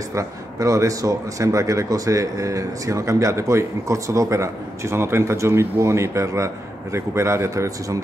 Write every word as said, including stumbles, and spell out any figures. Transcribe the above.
Però adesso sembra che le cose eh, siano cambiate. Poi in corso d'opera ci sono trenta giorni buoni per recuperare attraverso i sondaggi.